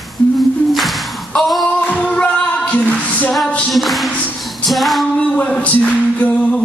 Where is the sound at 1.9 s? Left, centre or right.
Centre.